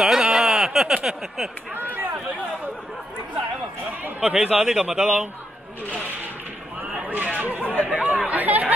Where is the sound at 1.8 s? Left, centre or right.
Right.